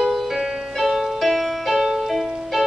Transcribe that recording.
(no speech)